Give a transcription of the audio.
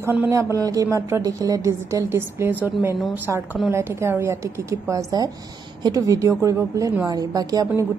এইখন মানে আপোনালোকে এইমাত্ৰ দেখিলে ডিজিটেল ডিছপ্লে, য'ত মেনু চাৰ্টখন ওলাই থাকে আৰু ইয়াতে কি কি পোৱা যায় সেইটো ভিডিঅ' কৰিব বোলে নোৱাৰি। বাকী আপুনি।